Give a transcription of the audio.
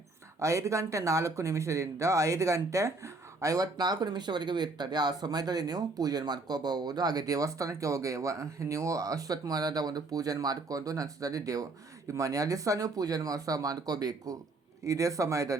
5 ಗಂಟೆ 4 ನಿಮಿಷದಿಂದ 5 ಗಂಟೆ 54 ನಿಮಿಷವರೆಗೂ ಇರ್ತದೆ. ಆ ಸಮಯದಲ್ಲಿ ನೀವು ಪೂಜೆ ಮಾಡ್ಕೋಬಹುದು. ಹಾಗೆ ದೇವಸ್ಥಾನಕ್ಕೆ ಹೋಗಿ ನೀವು ಅಶ್ವತ್ಥ ಮರದ ಒಂದು ಪೂಜೆ ಮಾಡಿಕೊಂಡು ನಂತರದಲ್ಲಿ ಈ ಮನೆಯಲ್ಲಿ ಸಹ ನೀವು ಪೂಜೆ ಸಹ ಮಾಡ್ಕೋಬೇಕು ಇದೇ ಸಮಯದಲ್ಲಿ.